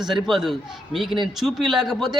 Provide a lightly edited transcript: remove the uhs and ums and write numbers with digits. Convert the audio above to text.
సరిపోదు, మీకు నేను చూపి లేకపోతే.